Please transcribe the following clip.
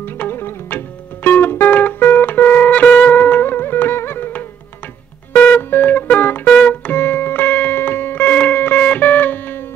(no speech)